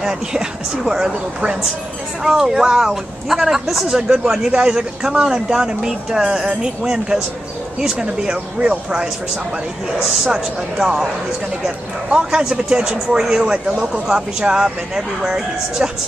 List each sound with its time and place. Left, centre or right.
0.0 s a man's voice: centre
10.0 s speech: centre